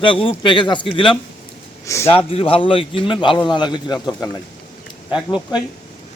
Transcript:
গরুর প্যাকেজ আজকে দিলাম, যার যদি ভালো লাগে কিনবেন, ভালো না লাগলে কেনার দরকার নাই। এক লক্ষই।